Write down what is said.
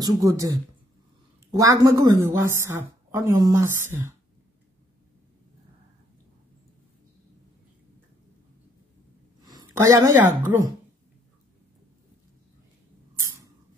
To go there. Wa gbẹgbẹ me WhatsApp on your master. Kaya na ya grow.